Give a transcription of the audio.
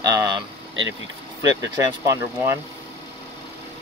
And if you flip the transponder 1,